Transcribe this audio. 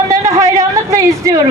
Hayranlıkla izliyoruz.